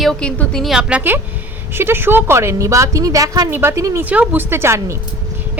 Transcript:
কিন্তু তিনি আপনাকে সেটা শো করেননি বা তিনি দেখাননি বা তিনি নিচেও বুঝতে চাননি।